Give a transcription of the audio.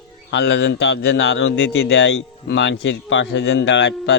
আল্লাহ যেন তার যেন আরও দিতে দেয়, মানুষের পাশে যেন দাঁড়াতে পারে।